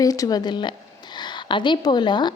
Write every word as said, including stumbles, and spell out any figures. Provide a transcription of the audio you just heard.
நிறைவேற்றுவதில்லை. அதே போல்.